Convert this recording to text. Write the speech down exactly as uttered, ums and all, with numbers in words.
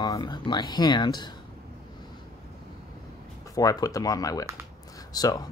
On my hand before I put them on my whip. So.